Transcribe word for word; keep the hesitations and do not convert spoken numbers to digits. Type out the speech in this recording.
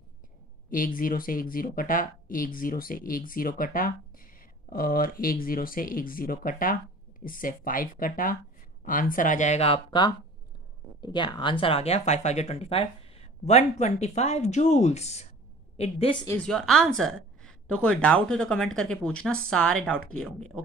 एक जीरो से एक जीरो कटा, एक जीरो से एक जीरो कटा और एक जीरो से एक जीरो कटा, इससे फाइव कटा, आंसर आ जाएगा आपका, ठीक है, आंसर आ गया five five twenty five, one twenty five joules. It this is your answer. तो कोई डाउट हो तो कमेंट करके पूछना, सारे डाउट क्लियर होंगे।